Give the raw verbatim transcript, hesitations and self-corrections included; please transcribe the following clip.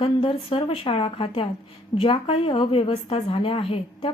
एकंदर सर्व शाळा खात्यात ज्या काही अव्यवस्था झाल्या आहेत त्या.